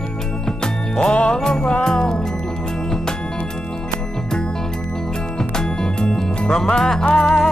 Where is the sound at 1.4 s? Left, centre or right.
Centre.